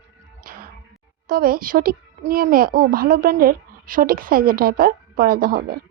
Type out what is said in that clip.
তবে সঠিক নিয়মে ও ভালো ব্র্যান্ডের সঠিক সাইজের ডাইপার পরাতে হবে।